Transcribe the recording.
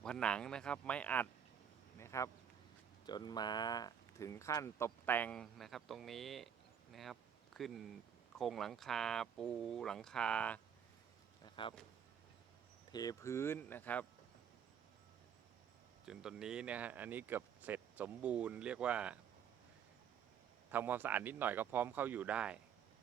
ผนังนะครับ ไม้อัด นะครับ จนมาถึงขั้นตกแต่งนะครับ ตรงนี้นะครับขึ้นโครงหลังคาปูหลังคา นะครับ เทพื้นนะครับ จนตอนนี้นะฮะอันนี้เกือบเสร็จสมบูรณ์เรียกว่า ทำความสะอาดนิดหน่อยก็พร้อมเข้าอยู่ได้